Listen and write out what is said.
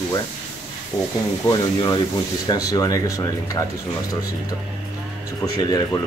2 o comunque in ognuno dei punti di scansione che sono elencati sul nostro sito. Si può scegliere quello